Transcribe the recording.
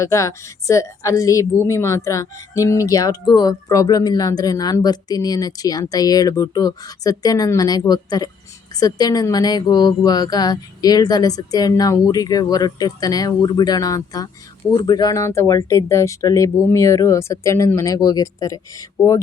ಆಗ ಅಲ್ಲಿ ಭೂಮಿ ಮಾತ್ರ ನಿಮ್ಗೆ ಯಾರಿಗೂ ಪ್ರಾಬ್ಲಮ್ ಇಲ್ಲ ಅಂದರೆ ನಾನು ಬರ್ತೀನಿ ನಚ್ಚಿ ಅಂತ ಹೇಳ್ಬಿಟ್ಟು ಸತ್ಯಣ್ಣನ ಮನೆಗೆ ಹೋಗ್ತಾರೆ. ಸತ್ಯಣ್ಣನ ಮನೆಗೆ ಹೋಗುವಾಗ ಹೇಳ್ದಲೆ ಸತ್ಯಣ್ಣ ಊರಿಗೆ ಹೊರಟಿರ್ತಾನೆ, ಊರು ಬಿಡೋಣ ಅಂತ. ಊರು ಬಿಡೋಣ ಅಂತ ಹೊರಟಿದ್ದಷ್ಟರಲ್ಲಿ ಭೂಮಿಯವರು ಸತ್ಯಣ್ಣನ ಮನೆಗೆ ಹೋಗಿರ್ತಾರೆ. ಹೋಗಿ.